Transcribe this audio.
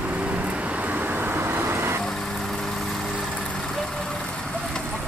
(no speech)